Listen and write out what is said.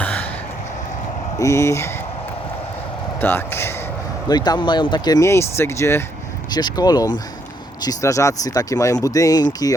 I tak. No i tam mają takie miejsce, gdzie się szkolą ci strażacy, takie mają budynki.